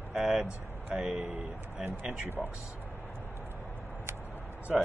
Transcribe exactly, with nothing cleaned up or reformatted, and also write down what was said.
add a, an entry box. So.